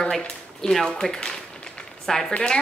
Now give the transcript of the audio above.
Like, you know, quick side for dinner.